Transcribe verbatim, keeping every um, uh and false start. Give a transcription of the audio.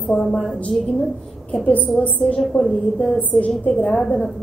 Forma digna, que a pessoa seja acolhida, seja integrada na